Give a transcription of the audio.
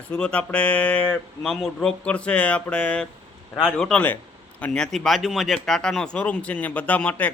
સુરત આપણે મામુ ડ્રોપ કરશે આપણે રાજ હોટલે, અને ત્યાંથી બાજુમાં જ એક ટાટાનો શોરૂમ છે, ત્યાં બધા માટે.